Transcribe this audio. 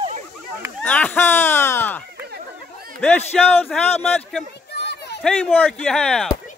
Aha! This shows how much teamwork you have.